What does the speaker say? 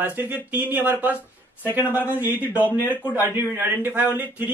सिर्फ ये तीन ही हमारे पास। सेकंड हमारे पास यही थी, Dobereiner could identify only 3।